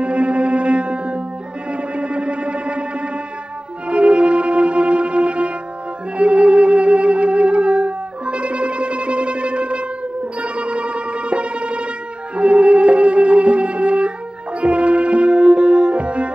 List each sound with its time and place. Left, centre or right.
0.0 s music: right
3.9 s music: right
6.1 s wind instrument: right
10.4 s music: right